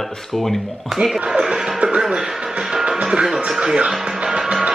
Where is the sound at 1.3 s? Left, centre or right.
Right.